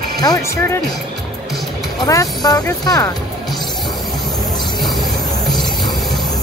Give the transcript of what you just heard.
Oh, it sure didn't. Well, that's bogus, huh?